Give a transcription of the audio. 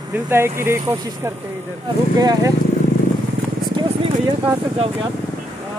मिलता है कि नहीं, कोशिश करते हैं। इधर रुक गया है। एक्सक्यूज मी भैया, कहाँ तक जाओगे आप?